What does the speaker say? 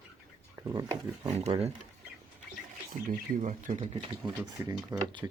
ঠোকাঠুকি কম করে। তো দেখি বাচ্চাটাকে ঠিকমতো ফিডিং করাচ্ছে।